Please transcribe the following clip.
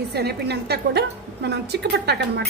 ఈ శనగపిండి అంతా కూడా మనం చిక్కపట్టాకనమాట.